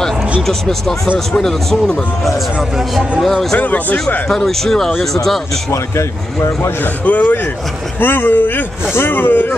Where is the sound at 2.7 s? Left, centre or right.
Centre.